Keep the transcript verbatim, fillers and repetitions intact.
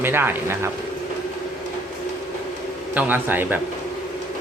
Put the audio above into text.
ไม่ได้นะครับ ต้องอาศัยแบบ